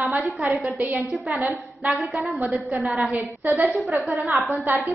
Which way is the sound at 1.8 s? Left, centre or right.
Right.